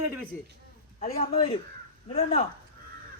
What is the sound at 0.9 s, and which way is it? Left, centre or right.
A man's voice, left.